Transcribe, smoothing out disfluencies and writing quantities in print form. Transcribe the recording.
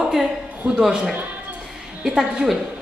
Роки художник. І так, Юль,